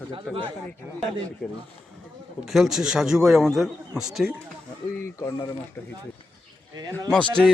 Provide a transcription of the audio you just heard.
খেলছে সাজু ভাই আমাদের মাছটি। ওই কর্নারে মাছটা হিট। মাছটি।